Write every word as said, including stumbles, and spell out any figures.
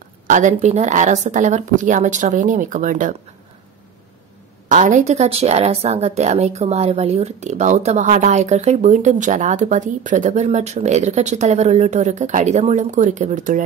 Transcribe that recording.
அதன் பின்னர் அரசு தலைவர் புதிய அமைச்சரவையை நியமிக்க வேண்டும். அனைத்து கட்சி அரசாங்கத்தை அமைக்குமாறு வலியுறுத்தி பௌத்த மகாநாயக்கர்கள் மீண்டும் ஜனாதிபதி, பிரதமர் மற்றும் எதிர்க்கட்சித் தலைவர் உள்ளிட்டோருக்கு கடிதம் மூலம் கோரிக்கை விடுத்துள்ளனர்.